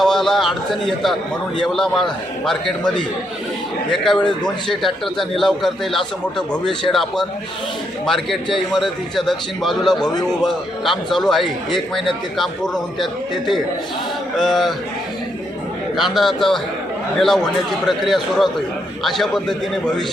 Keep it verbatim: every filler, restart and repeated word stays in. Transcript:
निलावाला अडचणी येतात म्हणून येवला मा मार्केटमध्ये एका वेळेस दोनशे ट्रॅक्टरचा निलाव करता येईल असं मोठं भव्य शेड आपण मार्केटच्या इमारतीच्या दक्षिण बाजूला भव्य उभं काम चालू आहे. एक महिन्यात ते काम पूर्ण होऊन त्या तेथे अ, कांदाचा निलाव होण्याची प्रक्रिया सुरुवात होईल. अशा पद्धतीने भविष्य.